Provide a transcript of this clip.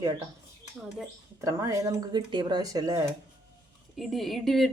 ചേട്ടാ. അതെ. എത്ര മഴ നമുക്ക് കിട്ടിയ പ്രാവശ്യം അല്ലേ? ഇടി.